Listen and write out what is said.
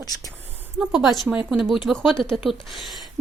Ну, побачимо, як вони будуть виходити. Тут.